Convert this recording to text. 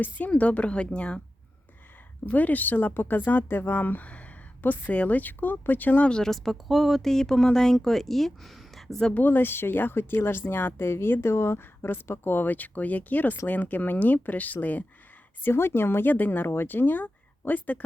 Усім доброго дня! Вирішила показати вам посилочку, почала вже розпаковувати її помаленьку і забула, що я хотіла ж зняти відео розпаковочку, які рослинки мені прийшли. Сьогодні моє день народження. Ось така.